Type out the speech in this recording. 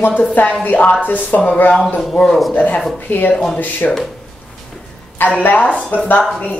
Want to thank the artists from around the world that have appeared on the show. And last but not least,